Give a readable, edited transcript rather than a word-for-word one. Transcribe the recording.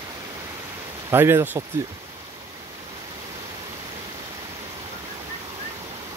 Ah, il vient de ressortir.